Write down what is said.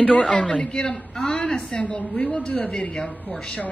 Indoor only. To get them unassembled, we will do a video, of course, showing.